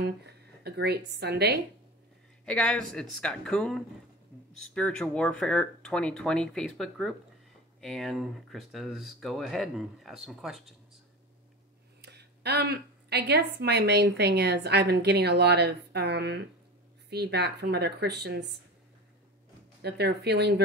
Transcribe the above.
A great Sunday. Hey guys, it's Scott Kuhn, Spiritual Warfare 2020 Facebook group, and Krista's go ahead and ask some questions. I guess my main thing is I've been getting a lot of feedback from other Christians that they're feeling